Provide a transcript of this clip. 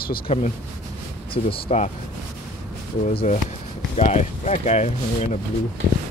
Was coming to the stop. There was a guy, black guy, wearing a blue